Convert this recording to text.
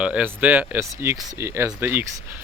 SD, SX и SDX.